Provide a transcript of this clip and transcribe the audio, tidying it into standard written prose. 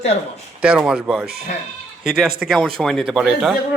13 মাস। 13 মাস বয়স। হ্যাঁ। হিটে আসতে কেমন সময় নিতে পারে এটা? যে কোনো।